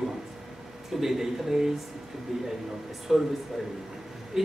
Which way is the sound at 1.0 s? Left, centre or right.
Centre.